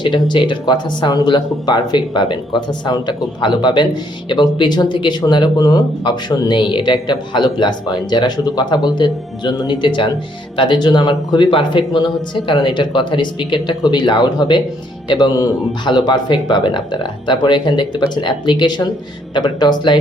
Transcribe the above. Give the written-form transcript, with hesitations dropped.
সেটা হচ্ছে এটার কথা সাউন্ডগুলো খুব পারফেক্ট পাবেন, কথা সাউন্ডটা খুব ভালো পাবেন এবং পেছন থেকে শোনারও কোনো অপশন নেই। এটা একটা ভালো প্লাস পয়েন্ট। যারা শুধু কথা বলতে জন্য নিতে চান তাদের জন্য আমার খুবই পারফেক্ট মনে হচ্ছে, কারণ এটার কথার স্পিকারটা খুবই লাউড হবে এবং ভালো পারফেক্ট পাবেন আপনারা। তারপরে এখানে দেখতে পাচ্ছেন অ্যাপ্লিকেশন, তারপরে টর্চ লাইট।